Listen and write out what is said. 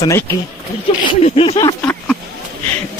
Naiki.